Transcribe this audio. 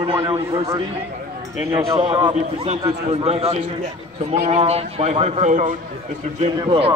Cornell University. Danielle Schaub will be presented for induction tomorrow by her coach, Mr. Jim Crow.